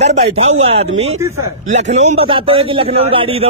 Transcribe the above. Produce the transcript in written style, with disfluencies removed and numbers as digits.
बैठा हुआ है आदमी, लखनऊ में बताते हैं कि लखनऊ गाड़ी इधर।